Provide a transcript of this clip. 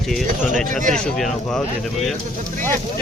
136 રૂપિયાનો ભાવ છે. તમે.